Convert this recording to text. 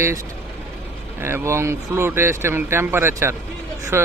Test এবং flow test এবং temperature.